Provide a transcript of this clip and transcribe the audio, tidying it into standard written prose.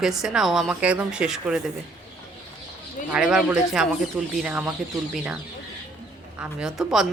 এসছে না, ও আমাকে একদম শেষ করে দেবে। বারেবার বলেছে আমাকে তুলবি না, আমাকে তুলবি না। আমিও তো।